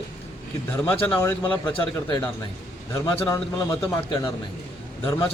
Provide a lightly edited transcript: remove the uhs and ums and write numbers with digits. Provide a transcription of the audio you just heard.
की धर्माच्या नावाने तुम्हाला प्रचार करता येणार नाही, धर्माच्या नावाने तुम्हाला मतं मागता येणार नाही, धर्माच्या.